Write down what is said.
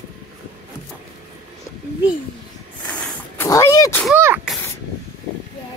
Fire trucks.